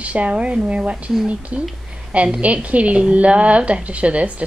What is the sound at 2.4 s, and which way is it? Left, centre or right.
A woman's voice, right.